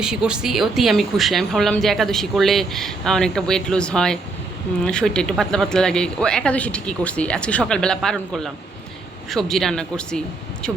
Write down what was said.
করছি, ওতেই আমি খুশি। আমি ভাবলাম যে একাদশী করলে অনেকটা ওয়েট লুজ হয়, শরীরটা একটু পাতলা পাতলা লাগে। ও একাদশী ঠিকই করছি। আজকে সকালবেলা পালন করলাম, সবজি রান্না করছি।